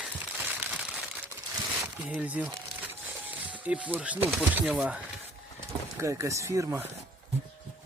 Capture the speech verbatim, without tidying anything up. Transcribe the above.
Гільзів. І порш, ну, поршньова. Така якась фірма.